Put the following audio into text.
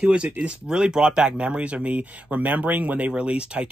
Is it really brought back memories of me remembering when they released